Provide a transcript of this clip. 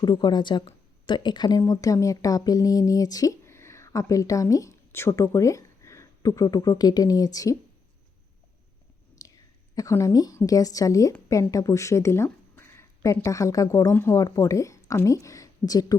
শুরু করা যাক। তো এখানের মধ্যে আমি একটা আপেল নিয়ে নিয়েছি। আপেলটা আমি ছোট করে টুকরো টুকরো কেটে নিয়েছি। এখন আমি গ্যাস চালিয়ে প্যানটা বসিয়ে দিলাম। প্যানটা হালকা গরম হওয়ার পরে আমি যে